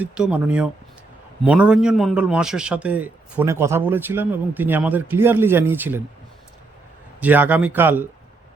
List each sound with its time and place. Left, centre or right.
0.0 s a man's voice: centre
7.2 s a man's voice: centre